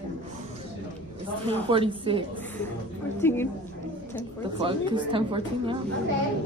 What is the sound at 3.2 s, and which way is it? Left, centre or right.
Speech, centre.